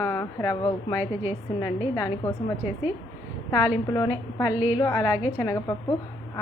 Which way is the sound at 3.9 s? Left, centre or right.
Centre.